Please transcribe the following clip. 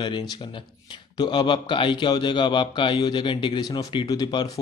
Arrange करना है। तो अब आपका आई क्या हो जाएगा, अब आपका आई हो जाएगा integration of t to the power 4।